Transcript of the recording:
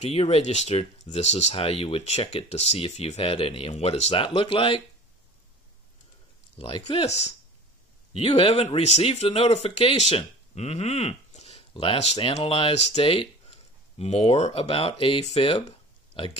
You registered, this is how you would check it to see if you've had any. And what does that look like? Like this. You haven't received a notification. Last analyzed date, more about AFib.